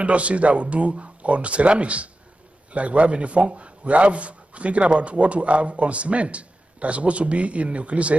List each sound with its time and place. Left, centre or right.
0.0 s speech: right